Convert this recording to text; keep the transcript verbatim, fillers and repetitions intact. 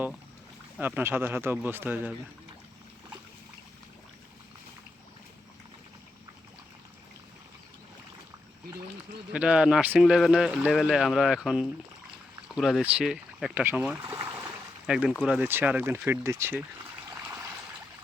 আপনার সাথে সাথে অভ্যস্ত হয়ে যাবে। এটা নার্সিং লেভেলে লেভেলে আমরা এখন কুড়া দিচ্ছি একটা সময়, একদিন কুড়া দিচ্ছি, আরেকদিন ফিড দিচ্ছি।